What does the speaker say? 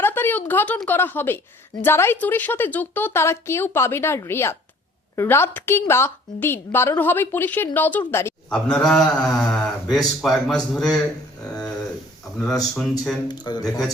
তাড়াতাড়ি উদ্ঘাটন করা হবে। যারাই চুরির সাথে যুক্ত তারা কেউ পাবে না রেয়াত। রাত কিংবা দিন বাড়ানো হবে পুলিশের নজরদারি। আপনারা বেশ কয়েক মাস ধরে আপনারা শুনছেন, দেখেছেন।